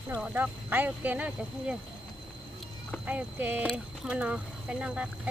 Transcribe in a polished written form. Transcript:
Nó đó cái ok nó chẳng không gì. Cái ok mà nó phải năng cái.